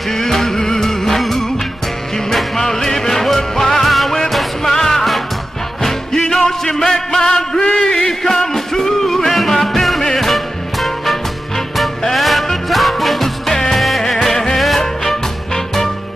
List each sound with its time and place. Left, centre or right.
0.1 s music: centre
2.6 s music: centre
6.1 s music: left
8.5 s music: centre
13.5 s music: centre